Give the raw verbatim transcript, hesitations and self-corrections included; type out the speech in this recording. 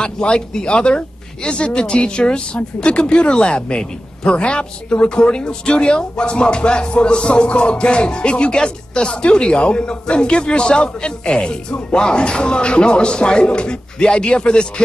Like the other? Is it the teachers? The computer lab, maybe? Perhaps the recording studio? Watch my back for the so-called gang. If you guessed the studio, then give yourself an A. Why? No, it's tight. The idea for this